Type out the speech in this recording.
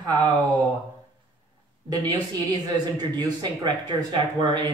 How the new series is introducing characters that were